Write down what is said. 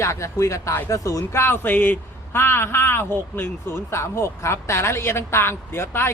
อยากจะคุยกับต่ายก็ 0945561036 ครับ แต่รายละเอียดต่างๆ เดี๋ยวใต้